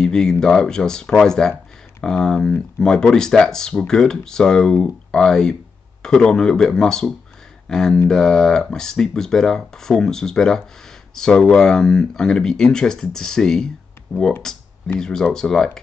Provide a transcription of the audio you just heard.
Vegan diet, which I was surprised at. My bodystats were good, so I put on a little bit of muscle, and my sleep was better, performance was better. So I'm going to be interested to see what these results are like.